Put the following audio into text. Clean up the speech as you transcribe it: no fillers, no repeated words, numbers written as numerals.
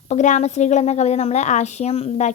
അപ്പോൾ ഗ്രാമസ്ത്രീകൾ എന്ന കവിത നമ്മൾ ആശയം.